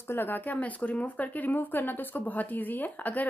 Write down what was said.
इसको लगा के अब मैं इसको रिमूव करके, रिमूव करना तो इसको बहुत ईजी है। अगर